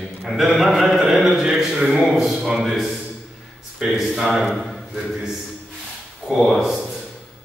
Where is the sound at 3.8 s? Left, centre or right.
Centre.